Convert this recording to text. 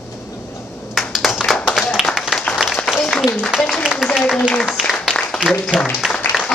Thank you. Benjamin Lazare Davis. Great time.